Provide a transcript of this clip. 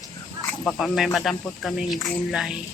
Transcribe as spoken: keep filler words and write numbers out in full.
Baka may madampot kaming gulay.